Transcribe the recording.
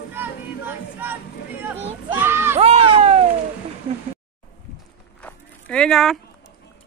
Ena.